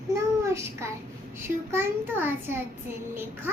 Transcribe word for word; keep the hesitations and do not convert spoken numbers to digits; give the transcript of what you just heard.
নমস্কার, সুকান্ত আচার্যের লেখা।